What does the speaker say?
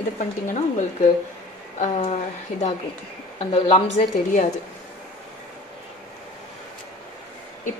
இது பண்ணிட்டீங்கன்னா உங்களுக்கு இதாகும், அந்த லம்ஸே தெரியாது.